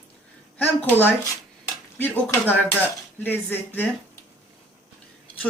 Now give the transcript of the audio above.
Hem kolay, bir o kadar da lezzetli.